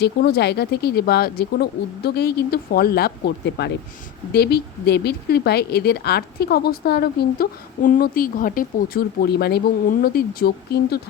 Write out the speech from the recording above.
যে কোনো জায়গা থেকেই বা যে কোনো উদ্যোগেই কিন্তু ফল লাভ করতে পারে। দেবীর কৃপায় এদের আর্থিক অবস্থারও কিন্তু উন্নতি ঘটে প্রচুর পরিমাণে এবং উন্নতির যোগ কিন্তু।